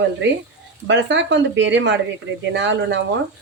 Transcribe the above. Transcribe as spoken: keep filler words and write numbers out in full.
ಅಲ್ರಿ, ಬಳ್ಸಾಕ ಒಂದು ಬೇರೆ ಮಾಡ್ಬೇಕ್ರಿ ದಿನಾಲು ನಾವು.